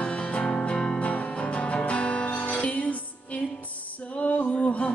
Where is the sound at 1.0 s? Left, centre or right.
Left.